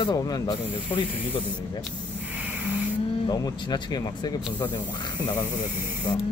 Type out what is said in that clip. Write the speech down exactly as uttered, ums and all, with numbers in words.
하다 보면 나중에 이제 소리 들리거든요, 이게. 음. 너무 지나치게 막 세게 분사되면 확 나가는 소리가 들리니까.